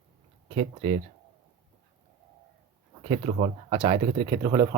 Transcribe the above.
ক্ষেত্রের ক্ষেত্রফল। আচ্ছা, আয়তক্ষেত্রের ক্ষেত্রফলের।